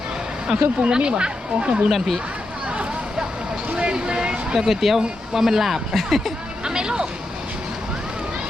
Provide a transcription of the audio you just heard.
เอาเครื่องปรุงมามีบ่โอ้เครื่องปรุงดันพี่ แต่ก๋วยเตี๋ยวว่ามันลาบ เอาไหมลูก